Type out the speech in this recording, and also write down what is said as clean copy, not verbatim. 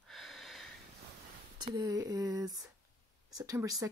Today is September 2nd.